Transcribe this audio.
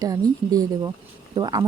আমি দিয়ে দেবো। তো আমার।